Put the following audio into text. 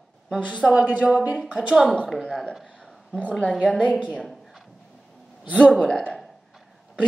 Mana shu savolga javob bering, qachon muhrlanadi? Muhrlangandan keyin zo'r bo'ladi.